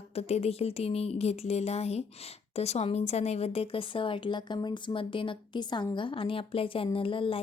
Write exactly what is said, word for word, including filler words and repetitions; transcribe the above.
तर ते देखील तिने घेतलेलं आहे. तर स्वामींचा नैवेद्य कसं वाटला कमेंट्समध्ये नक्की सांगा आणि आपल्या चॅनलला लाईक.